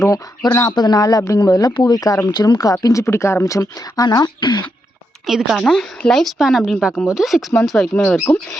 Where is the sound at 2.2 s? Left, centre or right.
Left.